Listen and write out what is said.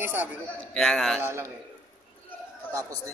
Sabi ko. Kaya nga. Wala lang eh. Tapos din.